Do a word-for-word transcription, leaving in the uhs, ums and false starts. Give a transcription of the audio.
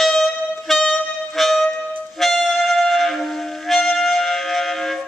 (no speech)